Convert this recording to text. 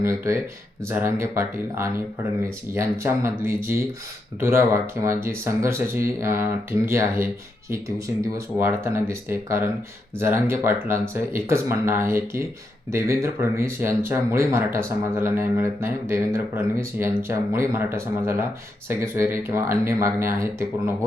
मिळतोय. जरांगे पाटील आणि फडणवीस यांच्यामधली जी दुरावा किंवा जी संघर्षाची ठिणगी आहे ही दिवसेंदिवस वाढताना दिसते. कारण जरांगे पाटलांचं एकच म्हणणं आहे की देवेंद्र फडणवीस यांच्यामुळे मराठा समाजाला न्याय मिळत नाही, देवेंद्र फडणवीस यांच्यामुळे मराठा समाजाला सगळे सोयरे किंवा अन्य मागण्या आहेत ते पूर्ण होत.